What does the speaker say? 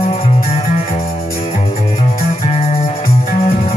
(no speech)